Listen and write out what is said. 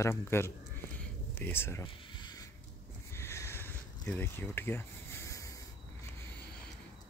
शर्म कर, बेशरम। ये देखिए उठ गया।